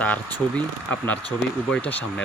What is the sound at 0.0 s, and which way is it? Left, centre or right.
Speech, centre.